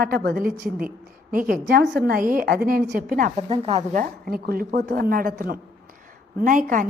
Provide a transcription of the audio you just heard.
మాట బదులిచ్చింది. నీకు ఎగ్జామ్స్ ఉన్నాయి, అది నేను చెప్పిన అబద్ధం కాదుగా అని కుళ్ళిపోతూ అన్నాడతను. ఉన్నాయి కానీ.